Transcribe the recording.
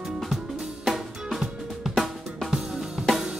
(no speech)